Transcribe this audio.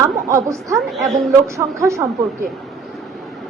অবস্থান এবং লোকসংখ্যা সম্পর্কে।